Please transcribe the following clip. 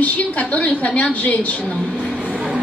Мужчин, которые хамят женщинам.